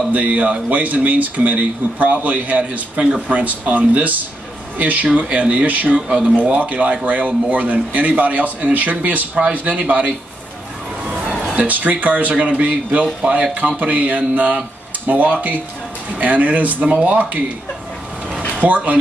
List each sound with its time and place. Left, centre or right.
0.1 s speech: right
5.9 s speech: centre
6.3 s speech: right
11.1 s a sound: right
11.5 s speech: right
18.6 s speech: right